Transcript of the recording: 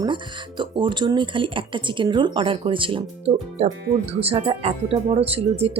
না, তো ওর জন্যই খালি একটা chicken roll order করেছিলাম। তো টাপ্পুর ধোসাটা এতটা বড় ছিল যে।